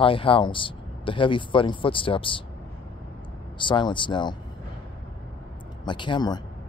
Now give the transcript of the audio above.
High howls, the heavy thudding footsteps. Silence now. My camera.